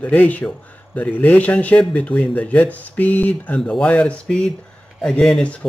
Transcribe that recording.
Ratio, the relationship between the jet speed and the wire speed, again is